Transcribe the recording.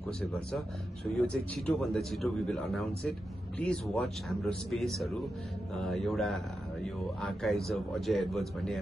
कसो गर्छ। सो यो चाहिँ छिटोभन्दा छिटो we will announce it. Please watch हाम्रो स्पेसहरू, एउटा यो आर्काइभ्स अफ अजय एडवर्ड्स भन्ने।